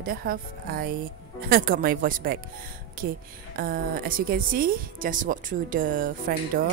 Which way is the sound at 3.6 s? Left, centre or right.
Right.